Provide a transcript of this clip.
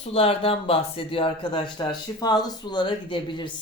Sulardan bahsediyor arkadaşlar. Şifalı sulara gidebilirsiniz.